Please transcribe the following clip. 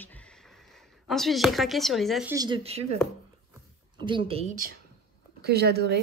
Ensuite, j'ai craqué sur les affiches de pub vintage que j'adorais.